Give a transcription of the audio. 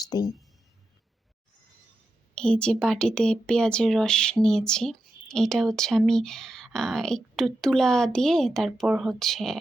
দিই। এই যে বাটিতে পেঁয়াজের রস নিয়েছি, এটা হচ্ছে আমি একটু তুলা দিয়ে তারপর হচ্ছে।